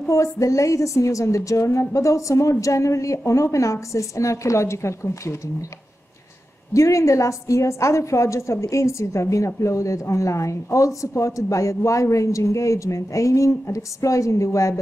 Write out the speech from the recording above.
Reports the latest news on the journal, but also more generally on open access and archaeological computing. During the last years, other projects of the Institute have been uploaded online, all supported by a wide-range engagement aiming at exploiting the web.